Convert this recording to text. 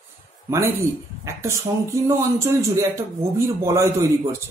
মানে কি, একটা সংকীর্ণ অঞ্চল জুড়ে একটা গভীর বলয় তৈরি করছে।